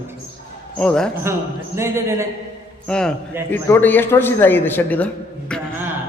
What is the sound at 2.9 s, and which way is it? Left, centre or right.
A man's voice, centre.